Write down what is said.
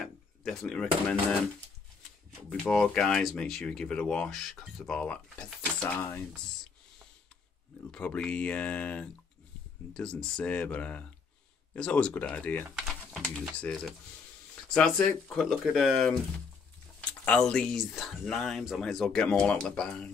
Definitely recommend them. Before, guys, make sure you give it a wash because of all that pesticides. It'll probably, it doesn't say, but it's always a good idea. It usually says it. So that's it. Quick look at Aldi's limes. I might as well get them all out of the bag.